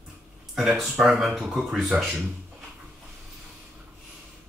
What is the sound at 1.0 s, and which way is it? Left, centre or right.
Speech, centre.